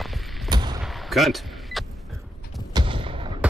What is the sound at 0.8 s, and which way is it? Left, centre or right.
Power windows, centre.